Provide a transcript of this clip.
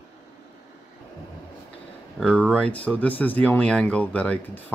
Alright, so this is the only angle that I could